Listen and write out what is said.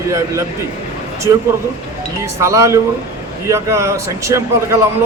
లబ్ధి చేకూరదు. ఈ స్థలాలు ఎవరు, ఈ యొక్క సంక్షేమ పథకాల అమలు.